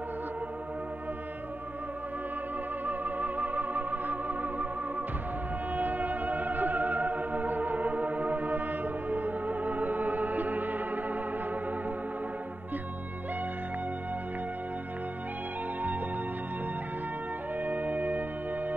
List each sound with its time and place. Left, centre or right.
2.9 s music: right
5.8 s music: right
17.6 s music: right